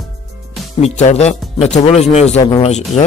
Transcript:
miktarda metabolizmayı hızlandıracak.